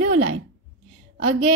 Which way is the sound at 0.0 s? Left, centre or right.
Right.